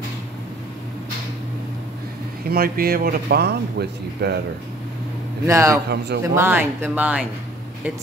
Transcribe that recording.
He might be able to bond with you better if he becomes a woman. The mind.